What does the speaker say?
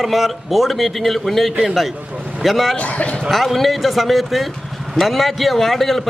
Board മീറ്റിംഗിൽ ഉന്നയിക്കുകയുണ്ടായി. എന്നാൽ ആ ഉന്നയിച്ച സമയത്ത് നന്നാക്കിയ വാർഡുകൾ.